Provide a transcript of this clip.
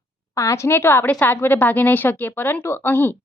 પાંચને તો આપણે 7 વડે ભાગી નહીં શકીએ, પરંતુ અહીં